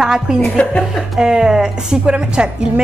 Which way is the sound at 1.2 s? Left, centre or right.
Centre.